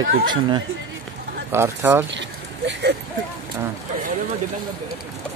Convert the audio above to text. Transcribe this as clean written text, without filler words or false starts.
Տեղեկությունը կարդալ։